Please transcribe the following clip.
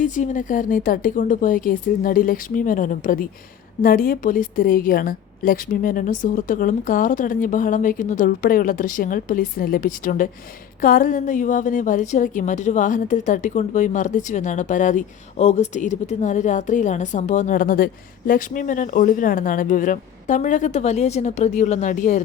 ജീവനക്കാരനെ തട്ടിക്കൊണ്ടുപോയ കേസിൽ നടി ലക്ഷ്മി മേനോനും പ്രതി. നടിയെ പോലീസ് തിരയുകയാണ്. ലക്ഷ്മി മേനോനും സുഹൃത്തുക്കളും കാറു തടഞ്ഞ് ബഹളം വയ്ക്കുന്നതുൾപ്പെടെയുള്ള ദൃശ്യങ്ങൾ പോലീസിന് ലഭിച്ചിട്ടുണ്ട്. കാറിൽ നിന്ന് യുവാവിനെ വലിച്ചിറക്കി മറ്റൊരു വാഹനത്തിൽ തട്ടിക്കൊണ്ടുപോയി മർദ്ദിച്ചുവെന്നാണ് പരാതി. ഓഗസ്റ്റ് 24 രാത്രിയിലാണ് സംഭവം നടന്നത്. ലക്ഷ്മി മേനോൻ ഒളിവിലാണെന്നാണ് വിവരം. തമിഴകത്ത് വലിയ ജനപ്രീതിയുള്ള നടിയായിരുന്നു.